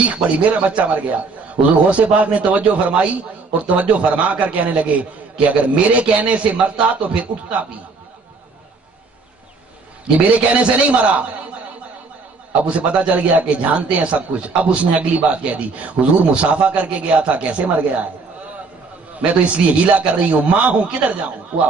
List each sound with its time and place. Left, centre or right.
0.0 s a man's voice: right
10.0 s a man's voice: right
12.6 s a man's voice: right
19.4 s a man's voice: right